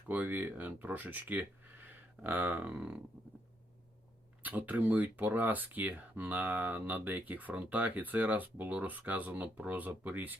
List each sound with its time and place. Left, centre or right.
0.1 s speech: right
4.4 s speech: right